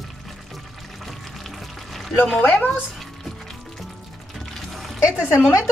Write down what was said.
Lo movemos. Este es el momento.